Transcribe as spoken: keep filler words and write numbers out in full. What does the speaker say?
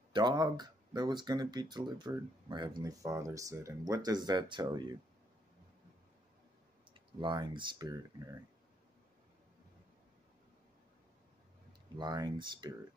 Dog that was gonna be delivered? My Heavenly Father said, and what does that tell you? Lying spirit, Mary. Lying spirit.